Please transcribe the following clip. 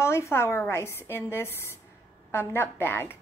Cauliflower rice in this nut bag.